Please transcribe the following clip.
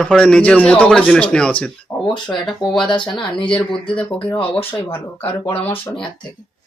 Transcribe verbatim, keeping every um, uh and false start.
ফলে নিজের নিজে মতো করে জিনিস অবশ্যই। নেওয়া উচিত। অবশ্যই, একটা প্রবাদ আছে না, নিজের বুদ্ধিতে ফকির হওয়া অবশ্যই ভালো কারো পরামর্শ নেওয়ার থেকে।